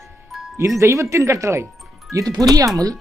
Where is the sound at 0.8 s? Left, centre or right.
Right.